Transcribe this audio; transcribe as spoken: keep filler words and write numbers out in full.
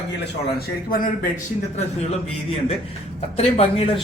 ഭംഗിയുള്ള ഷോളാണ്. ശരിക്കും പറഞ്ഞാൽ ഒരു ബെഡ്ഷീറ്റിന്റെ അത്ര നീളം വീതിയുണ്ട്. അത്രയും ഭംഗിയുള്ള ഒരു.